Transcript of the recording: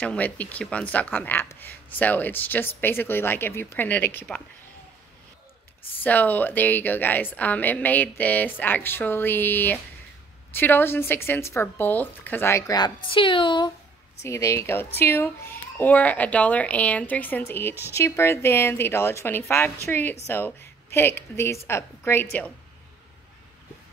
With the coupons.com app. So it's just basically like if you printed a coupon. So there you go, guys. It made this actually $2.06 for both because I grabbed two. See, there you go, two, or $1.03 each, cheaper than the $1.25 treat. So pick these up. Great deal.